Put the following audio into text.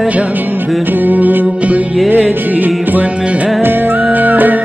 रंग रूप ये जीवन है।